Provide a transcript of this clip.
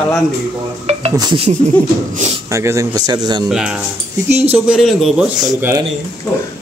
Jalan di Akeh sing beset pisan. Lah, iki sopire lho nggo bos, ugal-ugalan iki.